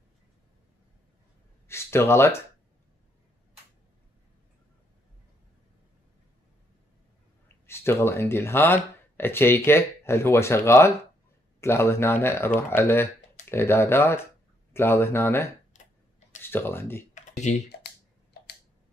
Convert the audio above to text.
اشتغلت. اشتغل عندي الهان، اشيكه هل هو شغال. تلاحظ هنا أروح على الإعدادات، تلاحظ هنا اشتغل عندي. يجي.